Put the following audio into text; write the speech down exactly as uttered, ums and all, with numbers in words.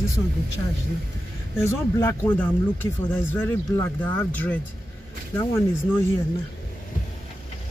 This one go charge now. There's one black one that I'm looking for that is very black, that have dread. That one is not here now.